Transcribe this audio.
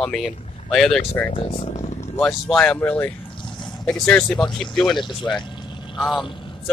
On me and my other experiences, which is why I'm really taking seriously about keep doing it this way. So.